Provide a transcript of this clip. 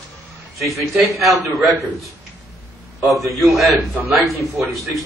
So if you take out the records of the UN from 1946,